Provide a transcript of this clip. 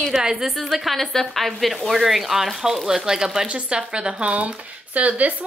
You guys, this is the kind of stuff I've been ordering on HauteLook, like a bunch of stuff for the home. So this